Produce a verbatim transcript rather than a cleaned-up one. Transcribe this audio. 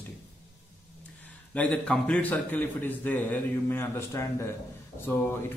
Like that complete circle, if it is there, you may understand. Uh, so it.